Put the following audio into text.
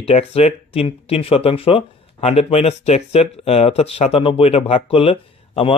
Tax rate 3%, 100 minus tax rate অর্থাৎ 97, এটা ভাগ করলে আমার।